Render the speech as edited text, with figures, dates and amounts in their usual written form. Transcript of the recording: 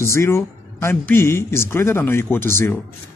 0 and b is greater than or equal to 0.